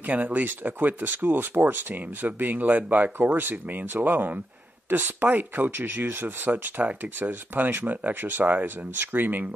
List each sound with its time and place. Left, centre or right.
0.0 s speech: right